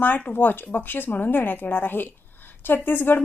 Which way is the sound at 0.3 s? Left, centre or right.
Left.